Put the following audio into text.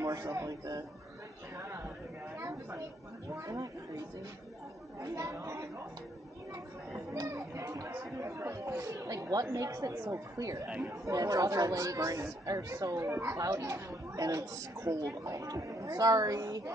More stuff like that. Isn't that crazy? Like, what makes it so clear? Where other lakes are so cloudy. And it's cold all the time. Sorry.